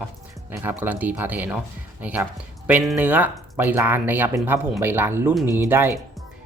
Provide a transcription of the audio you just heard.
นะครับการันตีพาเทเนาะนะครับเป็นเนื้อใบลานนะครับเป็นพระผงใบลานรุ่นนี้ได้